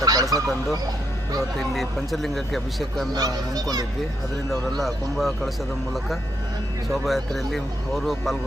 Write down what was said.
ಕಳಸ ತಂದು ಇವತ್ತು ಇಲ್ಲಿ ಪಂಚಲಿಂಗಕ್ಕೆ ಅಭಿಷೇಕವನ್ನು ಹಮ್ಮಿಕೊಂಡಿದ್ವಿ. ಅದರಿಂದ ಅವರೆಲ್ಲ ಕುಂಭ ಕಳಸದ ಮೂಲಕ ಶೋಭಾಯಾತ್ರೆಯಲ್ಲಿ ಅವರು ಪಾಲ್ಗೊಂಡು.